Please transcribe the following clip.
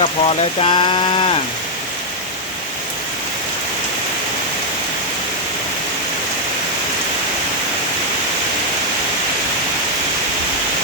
ก็พอแล้วจ้า